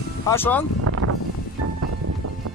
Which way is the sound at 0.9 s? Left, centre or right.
Right.